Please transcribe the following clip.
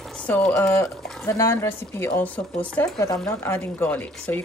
So the naan recipe also posted, but I'm not adding garlic. So you